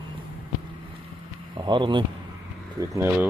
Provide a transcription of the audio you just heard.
Гарний квітневий.